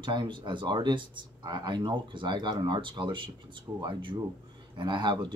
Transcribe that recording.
Sometimes as artists, I know because I got an art scholarship in school. I drew, and I have a